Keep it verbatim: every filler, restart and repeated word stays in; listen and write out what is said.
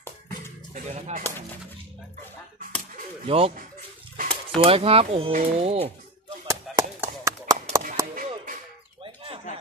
ยก สวยครับ โอ้โห